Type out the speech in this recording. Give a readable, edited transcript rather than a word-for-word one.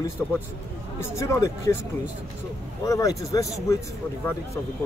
But it's still not the case closed. So whatever it is, let's wait for the verdict of the court.